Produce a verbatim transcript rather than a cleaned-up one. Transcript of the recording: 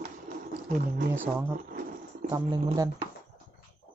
คู่หนึ่งเมียสองครับ กำหนึ่งเหมือนกัน